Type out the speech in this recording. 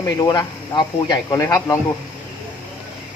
ไม่รู้นะ เอาภูใหญ่ก่อนเลยครับ ลองดู